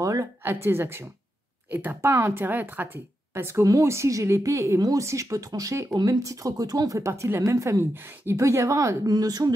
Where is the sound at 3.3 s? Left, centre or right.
Right.